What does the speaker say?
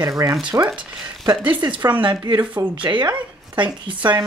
Get around to it. But this is from the beautiful Geo. Thank you so